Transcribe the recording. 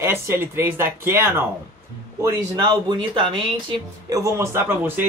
SL3 da Canon. Original, bonitamente. Eu vou mostrar pra vocês.